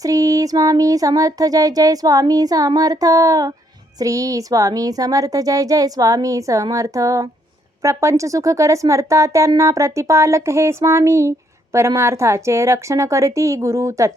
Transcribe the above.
श्री स्वामी समर्थ जय जय स्वामी समर्थ. श्री स्वामी समर्थ जय जय स्वामी समर्थ. प्रपंच सुख कर स्मरता त्यांना प्रतिपालक हे स्वामी. परमार्थाचे रक्षण करती गुरु.